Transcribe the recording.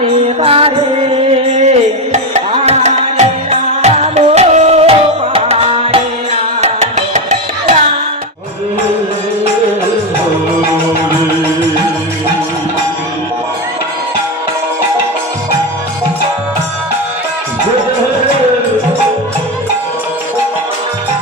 Hare Hare Ram Hare Ram Ram.